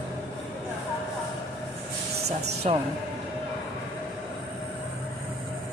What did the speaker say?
Sazón.